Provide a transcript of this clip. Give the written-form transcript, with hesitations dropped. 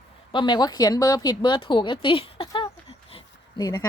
ป้าแมวก็เขียนเบอร์ผิดเบอร์ถูก FC นี่นะคะ